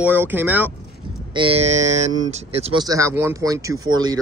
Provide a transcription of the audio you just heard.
Oil came out, and it's supposed to have 1.24 liter.